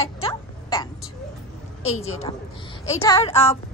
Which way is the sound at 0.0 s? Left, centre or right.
Centre.